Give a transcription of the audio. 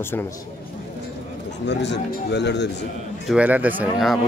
Tosunumuz. Tosunlar bizim, düveler de bizim. Düveler de senin. Ha, bu.